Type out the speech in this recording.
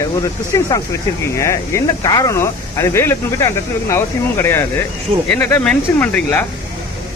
ஒரு Christian songs வச்சிருக்கீங்க, என்ன காரணம்? அது வேல எடுத்துன்னு போயிட்டு அந்த இடத்துல வைக்கணும்னு அவசியமும் கிடையாது. என்னதான் மென்ஷன் பண்றீங்களா?